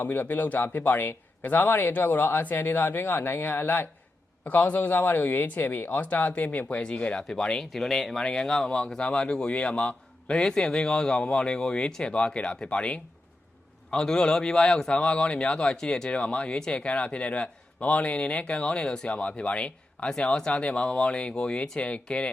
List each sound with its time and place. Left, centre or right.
0.0 s speech: left
7.2 s speech: centre
20.1 s speech: centre